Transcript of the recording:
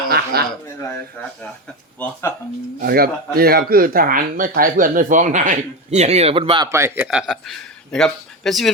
ไม่ไรสาขาบอก ครับนี่ครับคือทหารไม่ขายเพื่อนไม่ฟ้องนาย อย่างนี้เพิ่นว่าไป นะครับเป็นชีวิต